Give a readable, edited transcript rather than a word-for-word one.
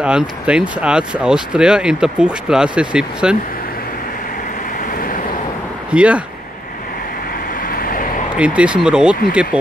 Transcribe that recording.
Dance Arts Austria in der Buchstraße 17. Hier in diesem roten Gebäude.